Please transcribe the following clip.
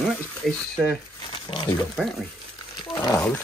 Right, it's got a battery. Wow, look.